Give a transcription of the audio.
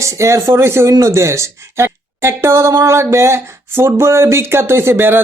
এরপর হইছে অন্য দেশ। একটা কথা মনে রাখবে, ফুটবলের বিখ্যাত হইছে।